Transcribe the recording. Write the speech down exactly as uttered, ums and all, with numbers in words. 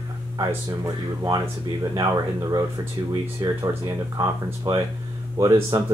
I assume, what you would want it to be, but now we're hitting the road for two weeks here towards the end of conference play. What is something